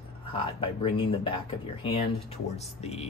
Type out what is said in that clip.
Hot by bringing the back of your hand towards the